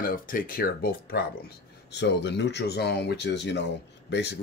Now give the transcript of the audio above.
Of take care of both problems. So the neutral zone, which is, you know, basically